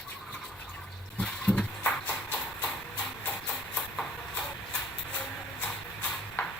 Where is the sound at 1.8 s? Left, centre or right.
Left.